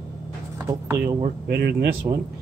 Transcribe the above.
Hopefully it'll work better than this one.